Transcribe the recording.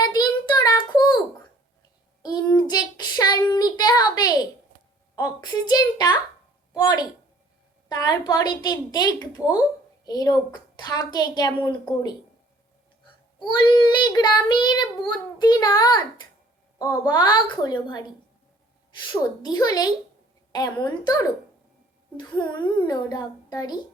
দিন তো রাখুক, ইনজেকশন নিতে হবে, অক্সিজেনটা পরে, তারপরেতে দেখব এ রোগ থাকে কেমন করে। পল্লী গ্রামের বদ্যিনাথ অবাক হলো ভারী, সর্দি হলেই এমন তর ধন্য ডাক্তারি।